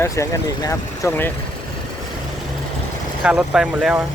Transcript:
เสียเงินอีกนะครับ ช่วงนี้ ค่ารถไปหมดแล้ว